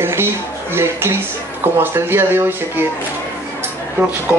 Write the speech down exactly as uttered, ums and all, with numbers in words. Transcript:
El D I F y el C R I S, como hasta el día de hoy se tiene. Creo que.